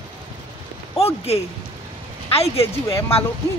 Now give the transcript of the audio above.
Oge anyị ga-eji wee malụ.